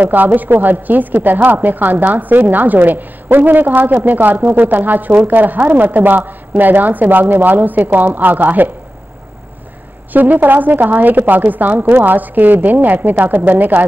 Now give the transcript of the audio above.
और काविश को हर चीज़ की तरह अपने खानदान से ना जोड़ें। उन्होंने कहा कि अपने कारकुनों को तन्हा छोड़कर हर मर्तबा मैदान से भागने वालों से कौम आगाह है। शिबली फराज ने कहा है कि पाकिस्तान को आज के दिन एटमी ताकत बनने का।